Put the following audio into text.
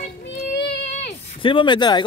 Sino ba may dala? Ikaw?